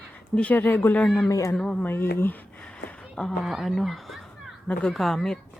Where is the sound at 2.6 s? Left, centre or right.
Centre.